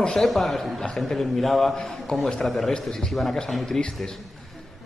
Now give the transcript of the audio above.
Sepas. Y la gente les miraba como extraterrestres y se iban a casa muy tristes.